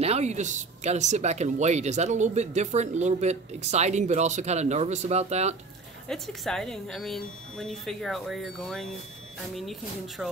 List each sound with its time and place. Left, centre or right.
0.0 s a woman's voice: right
6.0 s speech: centre